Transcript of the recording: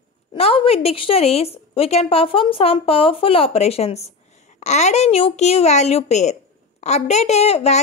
Now with dictionaries, we can perform some powerful operations. Add a new key value pair. Update a